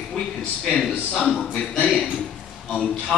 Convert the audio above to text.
If we could spend the summer with them on top.